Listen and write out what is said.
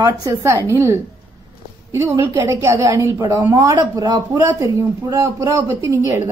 ராட்சச அணில், இது உங்களுக்கு கிடைக்காது அணில் படம். மாடப்புறா, புறா தெரியும், புறாவை பத்தி நீங்க எழுத.